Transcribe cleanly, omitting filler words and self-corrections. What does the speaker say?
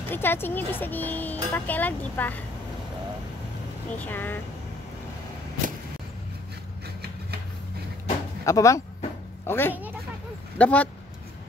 Itu cacingnya bisa dipakai lagi, Pak. Bisa. Apa, Bang? Oke. Kayaknya dapat. Dapat.